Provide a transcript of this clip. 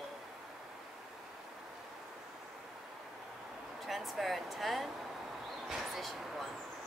Transfer and turn, position 1.